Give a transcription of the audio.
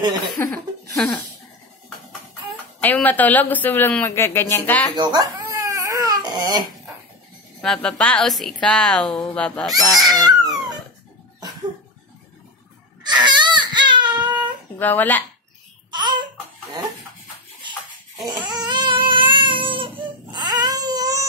Ayaw matulog? Gusto mo lang magaganyan ka? Sigaw ka? Eh. Mapapaos ikaw. Mapapaos. Wala. Eh?